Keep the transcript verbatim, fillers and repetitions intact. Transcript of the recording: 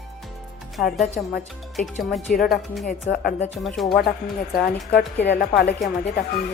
अर्धा चम्मच, एक चम्मच जिरं टाकून घ्यायचं, अर्धा चम्मच ओवा टाकून घ्यायचा आणि कट केलेला पालक यामध्ये टाकून घ्यायचा.